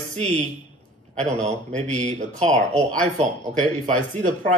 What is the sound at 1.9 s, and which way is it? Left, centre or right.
Speech, right.